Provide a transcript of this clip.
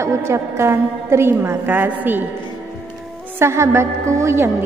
Ucapkan terima kasih. Sahabatku yang